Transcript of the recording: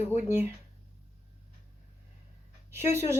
Сьогодні щось уже.